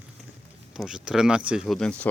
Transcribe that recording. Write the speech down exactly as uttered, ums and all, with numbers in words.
Тоже тринадцять годин.